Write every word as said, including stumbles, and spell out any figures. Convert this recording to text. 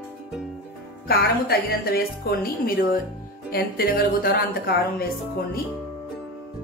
కారము తగినంత వేసుకోండి, మీరు ఎంత తినగలుగుతారో అంత కారం వేసుకోండి.